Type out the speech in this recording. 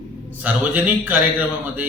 सार्वजनिक कार्यक्रमामध्ये.